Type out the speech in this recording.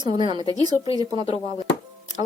Вони нам і тоді сюрпризів понадарували.